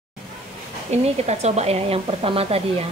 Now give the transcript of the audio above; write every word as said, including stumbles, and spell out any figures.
Ini kita coba ya yang pertama tadi ya.